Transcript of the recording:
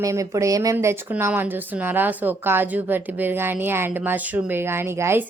మేము ఇప్పుడు ఏమేమి తెచ్చుకున్నాం అని చూస్తున్నారా? సో కాజు పట్టి biryani and mushroom biryani guys.